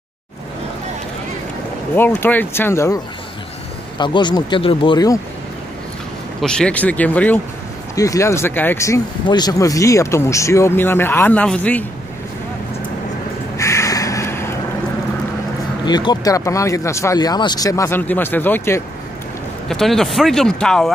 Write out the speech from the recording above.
World Trade Center, Παγκόσμιο Κέντρο Εμπορίου, 26 Δεκεμβρίου 2016. Μόλις έχουμε βγει από το μουσείο, μείναμε άναυδοι. Ελικόπτερα περνάνε για την ασφάλειά μας, ξεμάθανε ότι είμαστε εδώ και αυτό είναι το Freedom Tower.